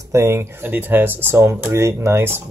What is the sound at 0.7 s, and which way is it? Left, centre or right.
Speech, right.